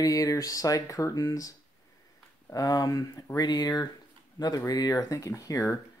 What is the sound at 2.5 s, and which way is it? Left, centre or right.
Speech, left.